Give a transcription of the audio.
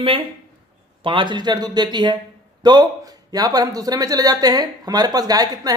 में 5 लीटर दूध देती है। तो यहाँ पर हम दूसरे में चले जाते हैं। हमारे पास गाय कितना है?